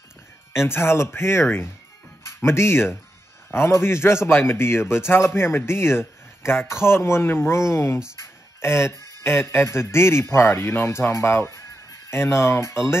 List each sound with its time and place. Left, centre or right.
0.7 s a man's voice: left